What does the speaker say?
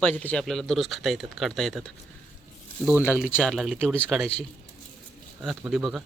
पाहिजे तशी आपल्याला दररोज खाता येतात, काढता येतात. दोन लागली, चार लागली, तेवढीच काढायची. आतमध्ये बघा.